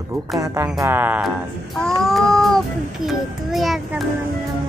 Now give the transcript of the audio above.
Buka tangkas. Oh, begitu ya teman-teman.